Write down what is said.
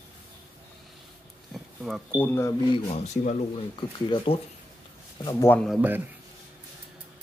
Nhưng mà côn bi của Shimano này cực kỳ là tốt, rất là bòn và bền.